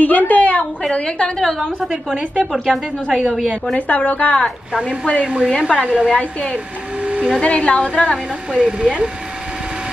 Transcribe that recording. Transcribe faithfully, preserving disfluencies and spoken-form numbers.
Siguiente agujero, directamente los vamos a hacer con este porque antes nos ha ido bien. Con esta broca también puede ir muy bien para que lo veáis que si no tenéis la otra también os puede ir bien.